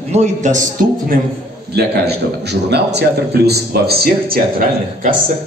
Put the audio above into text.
Но и доступным для каждого. Журнал «Театр Плюс» во всех театральных кассах.